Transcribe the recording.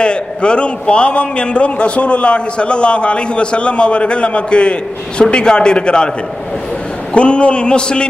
பெரும் பாவம் என்றும் ரசூலுல்லாஹி ஸல்லல்லாஹு அலைஹி வஸல்லம் அவர்கள் நமக்கு சுட்டிக்காட்டியிருக்கிறார்கள். குல்லுல் முஸ்லிம்.